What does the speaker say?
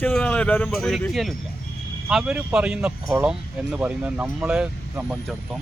എല്ലാവരും പറയുന്നത്. ഒരിക്കലുമില്ല. അവർ പറയുന്ന കുളം എന്ന് പറയുന്നത് നമ്മളെ സംബന്ധിച്ചിടത്തോളം.